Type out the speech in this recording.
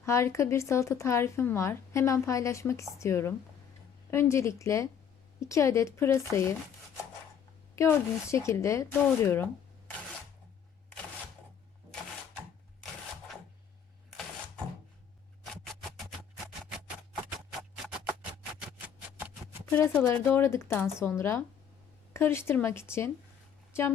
Harika bir salata tarifim var. Hemen paylaşmak istiyorum. Öncelikle 2 adet pırasayı gördüğünüz şekilde doğruyorum. Pırasaları doğradıktan sonra karıştırmak için cam